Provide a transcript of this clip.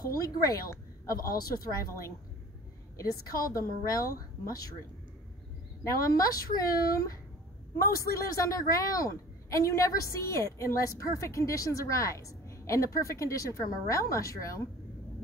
Holy grail of all surthrivaling. It is called the morel mushroom. Now, a mushroom mostly lives underground, and you never see it unless perfect conditions arise. And the perfect condition for morel mushroom